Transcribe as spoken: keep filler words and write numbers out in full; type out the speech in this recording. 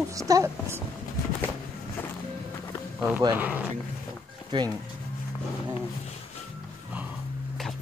Steps. Where are we going? Drink. Drink. Yeah.